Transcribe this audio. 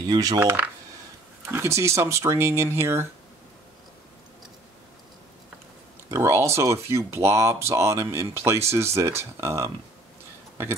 Usual. You can see some stringing in here. There were also a few blobs on him in places that I can